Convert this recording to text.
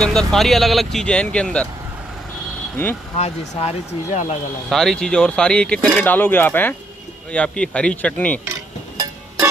अंदर सारी अलग अलग चीज़ें हैं इनके अंदर। हाँ जी, सारी चीज़ें अलग अलग, सारी चीज़ें, और सारी एक एक करके डालोगे आप हैं। ये आपकी हरी चटनी।